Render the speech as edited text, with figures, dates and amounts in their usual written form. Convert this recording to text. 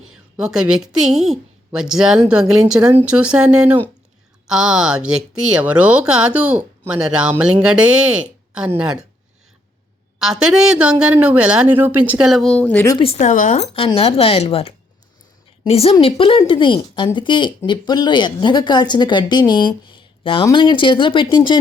ఒక వ్యక్తి వజ్రాలను దొంగిలించడం చూశాను నేను. ఆ వ్యక్తి ఎవరో కాదు, మన రామలింగడే అన్నాడు. అతడే దొంగను నువ్వు ఎలా నిరూపించగలవు? నిరూపిస్తావా అన్నారు రాయలవారు. నిజం నిప్పులాంటిది, అందుకే నిప్పుల్లో ఎర్రగా కాల్చిన కడ్డీని రామలింగడి చేతిలో పెట్టించాను.